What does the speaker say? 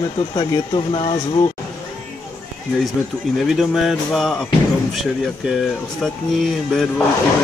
To tak, je to v názvu. Měli jsme tu i nevidomé dva a potom všelijaké ostatní B2,